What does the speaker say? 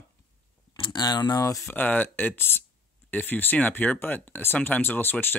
I don't know if you've seen up here, but sometimes it'll switch to